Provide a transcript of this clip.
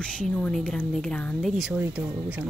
Cuscinone grande grande, di solito lo usano.